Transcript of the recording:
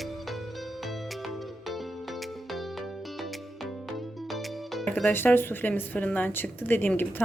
Arkadaşlar suflemiz fırından çıktı. Dediğim gibi